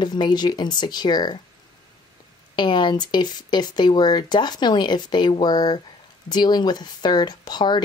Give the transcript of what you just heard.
Of made you insecure. And if they were dealing with a third party.